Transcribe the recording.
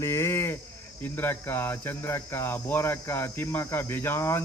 ಇಂದ್ರಕ್ಕ, ಚಂದ್ರಕ್ಕ, ಬೋರಕ್ಕ, ತಿಮ್ಮಕ್ಕ ಬೇಜಾನ್.